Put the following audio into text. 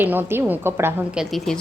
નહોતી, હું કપડાં હંકેલતી હતી.